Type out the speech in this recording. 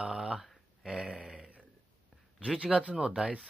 11月の第